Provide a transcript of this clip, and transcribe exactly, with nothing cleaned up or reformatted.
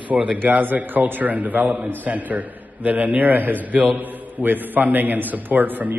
For the Gaza Culture and Development Center that Anira has built with funding and support from